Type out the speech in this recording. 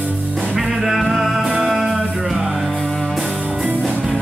Canada Dry.